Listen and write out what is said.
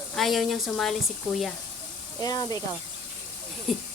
Ayaw niyang sumali si Kuya. Ayun naman ba ikaw?